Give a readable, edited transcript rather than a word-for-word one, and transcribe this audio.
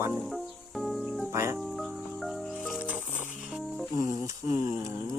วันหนึ่ง ไปฮะ